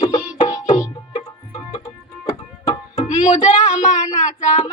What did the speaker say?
मुजरा मानाचा.